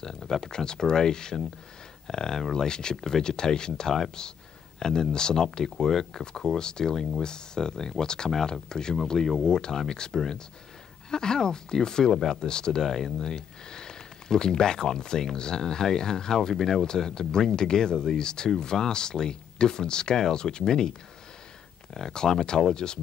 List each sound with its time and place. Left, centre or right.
0.0 s speech: centre
12.8 s speech: centre
13.3 s speech: left
22.1 s speech: left